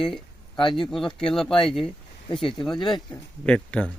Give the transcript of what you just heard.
काळजीपूर्वक केलं पाहिजे तर शेतीमध्ये भेटतं. भेटतं.